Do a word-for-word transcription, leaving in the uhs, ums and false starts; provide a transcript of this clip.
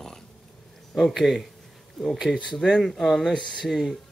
On. Okay. Okay, so then uh, let's see.